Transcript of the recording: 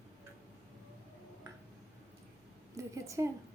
দেখেছেন?